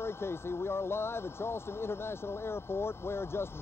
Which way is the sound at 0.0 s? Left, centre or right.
Left.